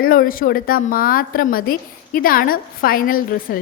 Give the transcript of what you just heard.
വെള്ളം ഒഴിച്ചു കൊടുത്താൽ മാത്രം മതി. ഇതാണ് ഫൈനൽ റിസൾട്ട്.